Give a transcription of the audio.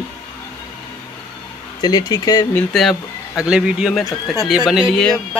चलिए ठीक है, मिलते हैं अब अगले वीडियो में, तब तक के लिए बने लिए।